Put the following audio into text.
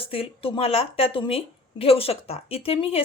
असतील तुम्हाला त्या तुम्ही घेऊ शकता. इथे मी हे.